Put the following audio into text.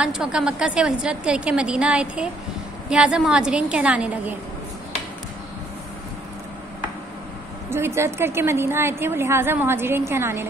चूँकि मक्का से हिजरत करके मदीना आए थे, लिहाजा मुहाजिरीन कहलाने लगे। जो हिजरत करके मदीना आए थे वो लिहाजा मुहाजिरीन कहलाने लगे।